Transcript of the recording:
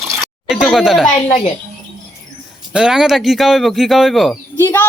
এই তো কথাটা। বাইর লাগে। রাঙাটা কি খাওয়াইব, কি খাওয়াইব? কি?